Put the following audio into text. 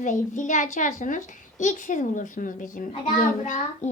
Ve zili açarsanız ilk siz bulursunuz bizim Hadi yeni abla.